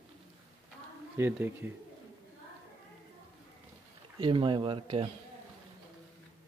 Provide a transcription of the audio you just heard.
ये देखिए, ये my work है।